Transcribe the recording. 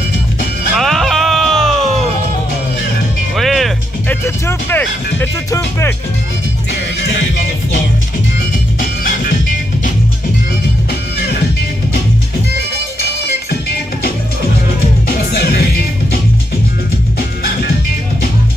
Oh! Wait, it's a toothpick! It's a toothpick! Derek Dave on the floor. What's up, Dave?